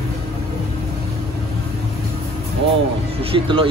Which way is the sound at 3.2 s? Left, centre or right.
Right.